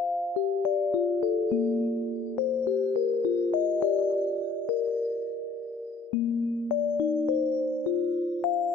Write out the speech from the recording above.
(no speech)